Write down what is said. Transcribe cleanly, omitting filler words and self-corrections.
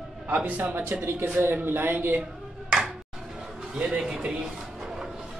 अब इसे हम अच्छे तरीके से मिलाएंगे। ये देखिए क्रीम।